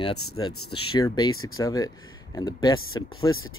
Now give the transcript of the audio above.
That's the sheer basics of it and the best simplicity.